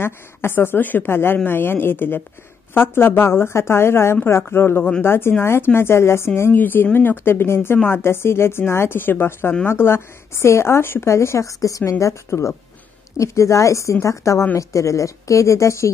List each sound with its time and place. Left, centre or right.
0.0 s a woman's voice: left
6.5 s a woman's voice: left
11.1 s a woman's voice: left
13.2 s a woman's voice: left